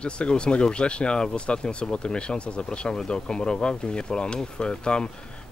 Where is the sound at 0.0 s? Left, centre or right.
Left.